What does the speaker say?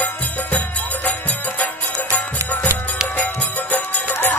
(no speech)